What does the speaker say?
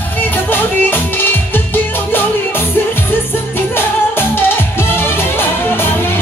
Ni da volim, ni da ti odolim, srce sam ti dala, neka ode glava.